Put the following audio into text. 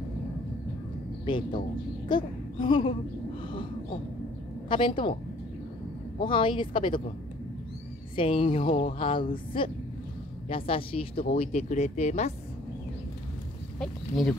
ベトくん。食べんとも。ご飯はいいですか、ベトくん。専用ハウス。優しい人が置いてくれてます。はい、ミルク。